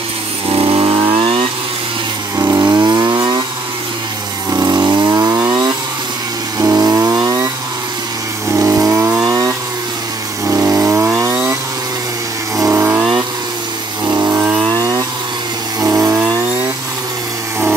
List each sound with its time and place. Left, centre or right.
0.6 s vehicle: right
2.3 s vehicle: right
2.6 s vehicle: right
4.6 s vehicle: right
6.6 s chainsaw: right
8.5 s vehicle: right
9.3 s vehicle: right
10.4 s chainsaw: right
12.5 s vehicle: right
14.0 s vehicle: right
14.7 s chainsaw: right
15.8 s vehicle: right